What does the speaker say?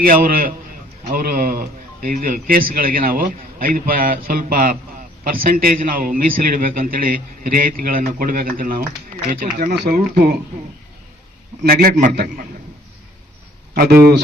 ಅವರು ಅವರು ಇದು ಕೇಸ್ಗಳಿಗೆ ನಾವು ಸ್ವಲ್ಪ ಪರ್ಸೆಂಟೇಜ್ ನಾವು ಮೀಸಲಿಡಬೇಕಂತೇಳಿ, ರಿಯಾಯಿತಿಗಳನ್ನು ಕೊಡಬೇಕಂತೇಳಿ ನಾವು ಯೋಚನೆ. ಜನ ಸ್ವಲ್ಪ ನೆಗ್ಲೆಕ್ಟ್ ಮಾಡ್ತಾರೆ ಅದು.